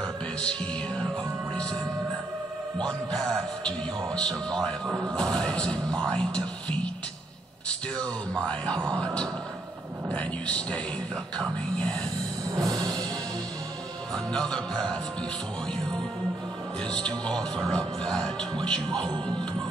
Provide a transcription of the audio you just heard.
Purpose here arisen. One path to your survival lies in my defeat. Still my heart, and you stay the coming end. Another path before you is to offer up that which you hold most.